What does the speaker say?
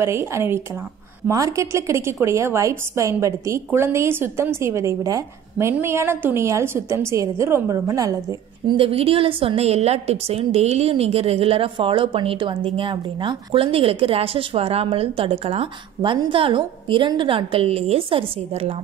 வரை அணிவிக்கலாம். மார்க்கெட்டில் கிடைக்கக்கூடிய வைப்ஸ் பயன்படுத்தி குழந்தையை சுத்தம் செய்வதை விட மென்மையான துணியால் சுத்தம் செய்கிறது ரொம்ப ரொம்ப நல்லது. இந்த வீடியோவில் சொன்ன எல்லா டிப்ஸையும் டெய்லியும் நீங்கள் ரெகுலராக ஃபாலோ பண்ணிட்டு வந்தீங்க அப்படின்னா குழந்தைகளுக்கு ரேஷஸ் வராமலும் தடுக்கலாம். வந்தாலும் 2 நாட்கள்லேயே சரி செய்திடலாம்.